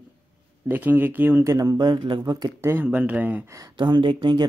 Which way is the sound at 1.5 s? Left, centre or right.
Right.